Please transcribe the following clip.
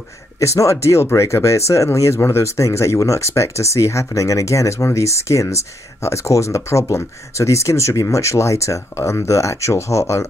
It's not a deal breaker, but it certainly is one of those things that you would not expect to see happening. And again, it's one of these skins that is causing the problem. So these skins should be much lighter on the actual